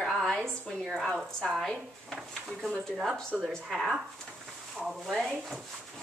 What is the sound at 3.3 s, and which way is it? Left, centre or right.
A woman's voice, centre.